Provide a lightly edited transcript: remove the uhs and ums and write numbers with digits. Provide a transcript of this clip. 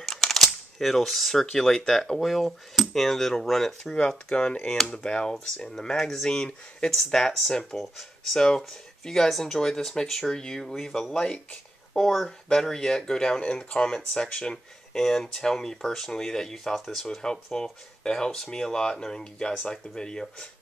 It'll circulate that oil and it'll run it throughout the gun and the valves and the magazine. It's that simple. So if you guys enjoyed this, make sure you leave a like, or better yet, go down in the comment section and tell me personally that you thought this was helpful. That helps me a lot knowing you guys like the video.